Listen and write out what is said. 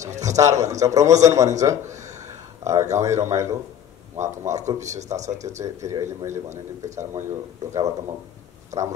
प्रचार भनिन्छ, प्रमोसन भनिन्छ। गाउँै रमाइलो उहाँकोमा अर्को विशेषता छ, त्यो चाहिँ फेरि अहिले मैले भने नि बेकार, म यो ढोकाबाट म राम्रो।